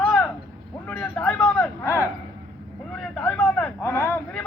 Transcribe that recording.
உன்னுடைய தாய்மாமன், உன்னுடைய தாய்மாமன். ஆமாம்.